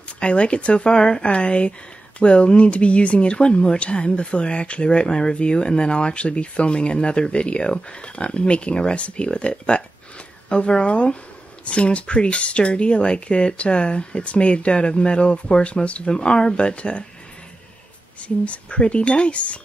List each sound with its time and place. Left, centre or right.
0.2 s speech: left
16.1 s speech: left
18.2 s speech: left